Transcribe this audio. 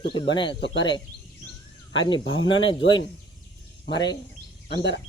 કંઈ બને તો કરે. આજની ભાવનાને જોઈને મારે અંદર.